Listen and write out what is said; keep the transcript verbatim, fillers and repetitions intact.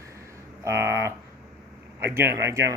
Uh, again, again.